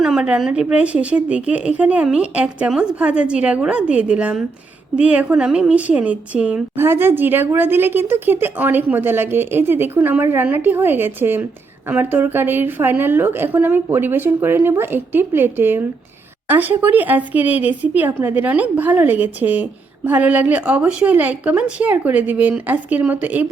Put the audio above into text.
আমার রান্নাটি প্রায় শেষের দিকে। এখানে আমি 1 চামচ ভাজা জিরা গুঁড়া দিয়ে দিলাম। দিয়ে এখন আমি মিশিয়ে নিচ্ছি। ভাজা জিরা গুঁড়া দিলে কিন্তু খেতে অনেক মজা লাগে। এই যে দেখুন, আমার রান্নাটি হয়ে গেছে। আমার তরকারির ফাইনাল লুক। এখন আমি পরিবেশন করে নেব একটি প্লেটে। আশা করি আজকের এই রেসিপি আপনাদের অনেক ভালো লেগেছে। ভালো লাগলে অবশ্যই like, comment, share করে দিবেন। আজকের মতো এই।